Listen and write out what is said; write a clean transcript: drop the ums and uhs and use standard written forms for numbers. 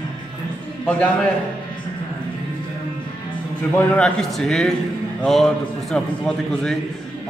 Pak dáme třeba jenom nějaký střihy, jo, prostě napumpovat ty kozy.